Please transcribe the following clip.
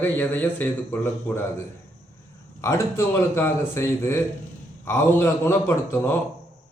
எதையும் செய்து கொள்ளக்கூடாது. அடுத்தவங்களுக்காக செய்து அவங்கள குணப்படுத்தணும்.